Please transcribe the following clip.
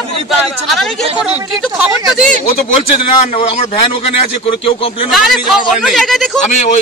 আড়ালে গিয়ে করুন, কিন্তু খবর তো দিন। ও তো বলছে যে না, আমার ভ্যান ওখানে আছে, কেউ কমপ্লেন তাহলে অন্য জায়গায় দেখুন। আমি ওই।